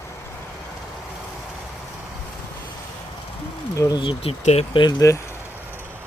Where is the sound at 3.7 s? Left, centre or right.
Left.